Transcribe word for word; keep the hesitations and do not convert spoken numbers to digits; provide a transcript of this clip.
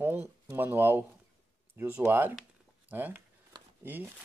Com o manual de usuário, né? E